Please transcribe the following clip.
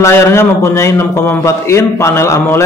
Layarnya mempunyai 6,4 in panel AMOLED.